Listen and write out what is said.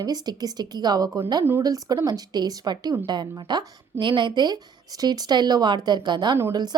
Sticky స్టిక్కీగా అవ్వకుండా noodles కూడా మంచి టేస్ట్ పట్టి ఉంటాయన్నమాట. నేనైతే స్ట్రీట్ స్టైల్లో వాడతారు కదా నూడిల్స్.